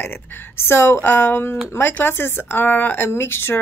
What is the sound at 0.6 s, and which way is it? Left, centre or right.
Speech, left.